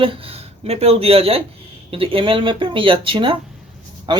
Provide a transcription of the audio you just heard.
মেপেও দেওয়া যায়, কিন্তু এমএল মেপে আমি যাচ্ছি না। আমি।